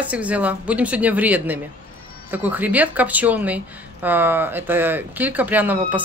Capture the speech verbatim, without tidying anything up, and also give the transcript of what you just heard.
Взяла. Будем сегодня вредными. Такой хребет копченый. Это килька пряного.